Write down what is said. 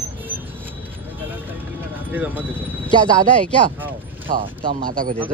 क्या ज़्यादा है क्या? हाँ, तो हम माता को दे दो।